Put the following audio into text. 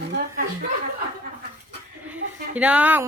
พี่น้อง